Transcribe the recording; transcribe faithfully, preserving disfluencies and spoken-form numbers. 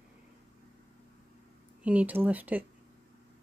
You need to lift it.